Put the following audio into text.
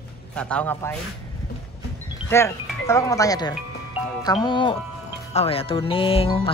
Nggak tahu ngapain. Der, tapi aku mau tanya Der. Kamu apa ya, tuning?